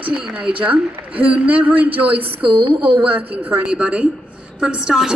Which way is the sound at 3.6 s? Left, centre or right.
Right.